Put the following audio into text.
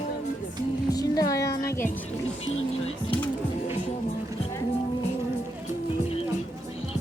Şimdi ayağına geçtik.